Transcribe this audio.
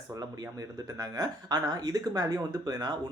சொல்ல முடியாம இருந்துட்டு இருந்தாங்க. ஆனா இதுக்கு மேலேயும் வந்து பார்த்தீங்கன்னா,